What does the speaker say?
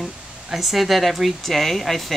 I say that every day, I think.